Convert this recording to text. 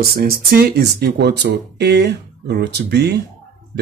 Since t is equal to a root b,